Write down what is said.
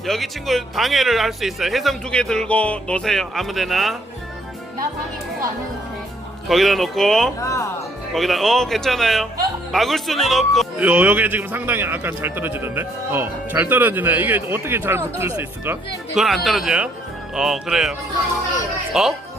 여기 친구 방해를 할 수 있어요. 혜성 두 개 들고 놓으세요. 아무데나. 나 방에 꼭 안 해도 돼. 거기다 놓고 거기다. 괜찮아요. 막을 수는 없고. 요게 지금 상당히 약간 잘 떨어지던데. 잘 떨어지네. 이게 어떻게 잘 붙을 수 있을까? 그건 안 떨어져요? 그래요. 어?